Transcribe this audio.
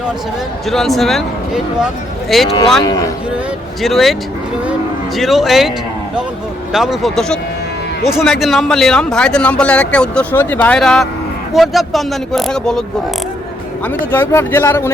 017 81 81 08 08 08 44। 44। দর্শক, প্রথম একদিন নাম্বার নিলাম। ভাইদের নাম্বার নেওয়ার একটা উদ্দেশ্য যে ভাইরা পর্যাপ্ত আমদানি করে থাকে বলদ গরু। আমি তো জয়পুরহাট জেলার।